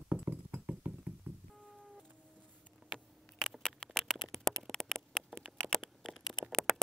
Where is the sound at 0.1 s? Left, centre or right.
Right.